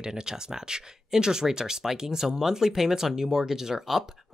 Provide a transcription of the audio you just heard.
In a chess match. Interest rates are spiking, so monthly payments on new mortgages are up.